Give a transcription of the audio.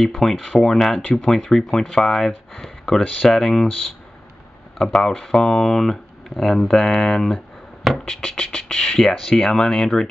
2.3.4, not 2.3.5. Go to settings, about phone, and then, yeah, see, I'm on Android.